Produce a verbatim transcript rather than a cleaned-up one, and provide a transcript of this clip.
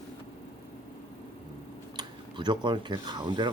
무조건 이렇게 가운데로.